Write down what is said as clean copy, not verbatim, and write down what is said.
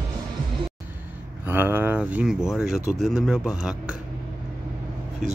Ah, vim embora, já tô dentro da minha barraca. Fiz